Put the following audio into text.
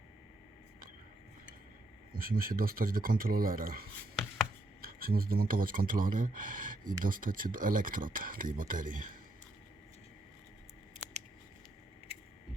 Musimy się dostać do kontrolera. Musimy zdemontować kontroler i dostać się do elektrod tej baterii.